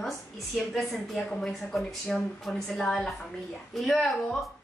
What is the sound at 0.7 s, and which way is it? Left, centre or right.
A woman's voice, centre.